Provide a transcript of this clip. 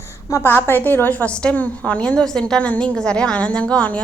మా పాప అయితే ఈరోజు first time onion dosa తింటానంది. ఇంకా సరే ఆనందంగా ఆనియన్.